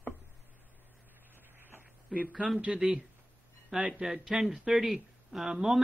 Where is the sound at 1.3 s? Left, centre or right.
Right.